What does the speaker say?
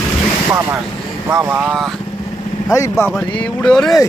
বাবা বাবা, হাই বাবা রে, উড়ে ওরে।